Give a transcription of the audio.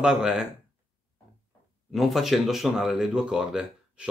Barré non facendo suonare le due corde.